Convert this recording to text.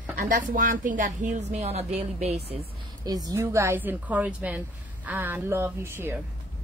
And that's one thing that heals me on a daily basis, is you guys' encouragement and love you share.